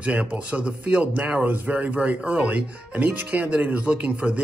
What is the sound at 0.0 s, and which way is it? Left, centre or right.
Speech, centre.